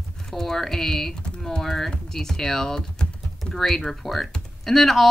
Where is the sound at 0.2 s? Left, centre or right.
Centre.